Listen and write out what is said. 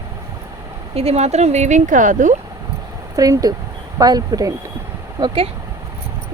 ఇది మాత్రం వీవింగ్ కాదు, print, pile print. Okay.